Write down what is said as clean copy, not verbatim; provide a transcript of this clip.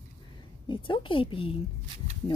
It's okay, Bean. No.